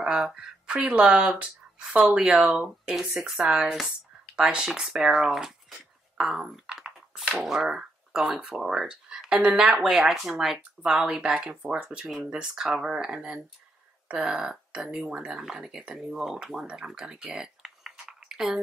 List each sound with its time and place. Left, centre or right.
0.0 s speech: centre
15.9 s speech: centre
16.6 s typing: centre